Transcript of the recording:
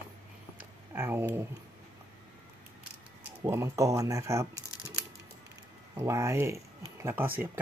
เอา หัวมังกรนะครับ ไว้แล้วก็เสียบ